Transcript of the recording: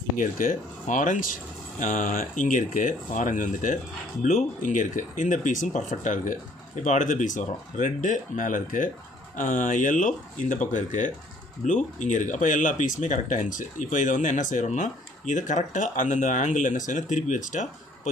இங்கே இருக்குது, ஆரஞ்சு இங்கே இருக்குது, ஆரஞ்சு வந்துட்டு ப்ளூ இங்கே இருக்குது. இந்த பீஸும் பர்ஃபெக்டாக இருக்குது. இப்போ அடுத்த பீஸ் வரோம். ரெட்டு மேலே இருக்குது, எல்லோ இந்த பக்கம் இருக்குது, ப்ளூ இங்கே இருக்குது. அப்போ எல்லா பீஸுமே கரெக்டாக இருந்துச்சு. இப்போ இதை வந்து என்ன செய்கிறோம்னா, இதை கரெக்டாக அந்தந்த ஆங்கிள் என்ன செய்யணும், திருப்பி வச்சுட்டா.